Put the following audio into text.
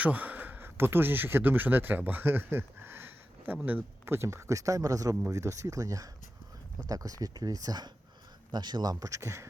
Що потужніших, я думаю, що не треба. Там вони потім якось таймера зробимо від освітлення. Отак освітлюються наші лампочки.